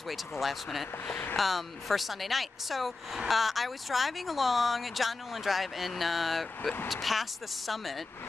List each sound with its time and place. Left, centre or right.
0.1 s speech: centre
1.0 s speech: left
1.3 s speech: centre